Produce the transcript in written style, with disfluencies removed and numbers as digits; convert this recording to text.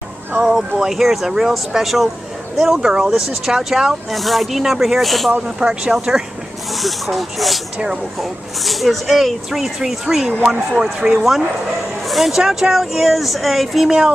Oh boy, here's a real special little girl. This is Chow Chow, and her ID number here at the Baldwin Park Shelter, this is cold, she has a terrible cold, is A3331431. And Chow Chow is a female.